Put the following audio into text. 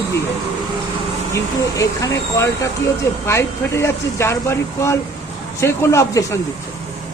দিয়ে। কিন্তু এখানে কলটা কি হচ্ছে, পাইপ ফেটে যাচ্ছে, যার বাড়ির কল সে কোনো অবজেকশন দিচ্ছে।